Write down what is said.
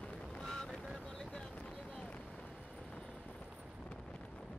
ভিতরে পলি দেন, পলি দেন।